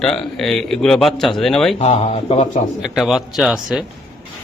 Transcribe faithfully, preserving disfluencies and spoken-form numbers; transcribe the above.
এগুলো বাচ্চা আছে, তাই না ভাই? হ্যাঁ হ্যাঁ, একটা বাচ্চা আছে। একটা বাচ্চা আছে।